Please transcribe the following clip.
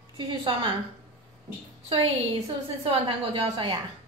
继续刷吗？所以是不是吃完糖果就要刷牙？